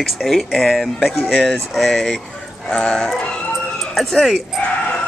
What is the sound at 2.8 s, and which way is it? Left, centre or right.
Speech, centre.